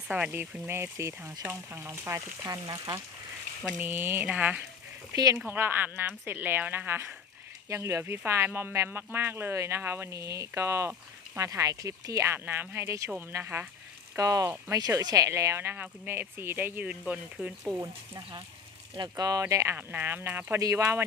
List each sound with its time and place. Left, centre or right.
0.1 s a woman's voice: right
0.7 s speech: right
3.8 s a woman's voice: right
5.1 s speech: right
5.5 s a woman's voice: right
14.2 s speech: right
15.7 s a woman's voice: right
17.4 s speech: centre
18.9 s speech: right
19.7 s a woman's voice: right
20.6 s speech: right